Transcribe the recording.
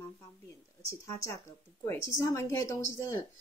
蛮方便的，而且它价格不贵。其实他们 NK 的东西真的。